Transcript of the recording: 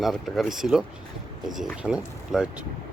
আরেকটা গাড়ি ছিল, এই যে এখানে লাইট।